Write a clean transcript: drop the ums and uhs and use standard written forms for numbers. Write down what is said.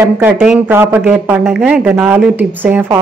Cutting propagate பண்ணுங்க. இந்த 4 டிப்ஸையும்.